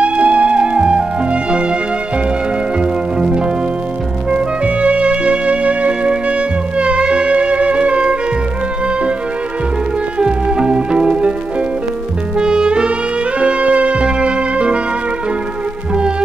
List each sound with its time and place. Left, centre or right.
0.0 s music: right
3.2 s music: centre
10.1 s music: centre
12.4 s music: centre